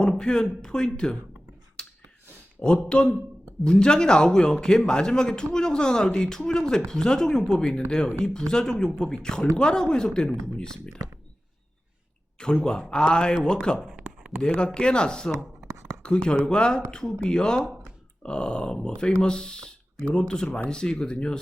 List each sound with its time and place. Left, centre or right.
0.0 s speech: centre
1.8 s finger snapping: centre
3.6 s speech: centre
12.4 s speech: centre
15.6 s a sound: right
16.0 s speech: centre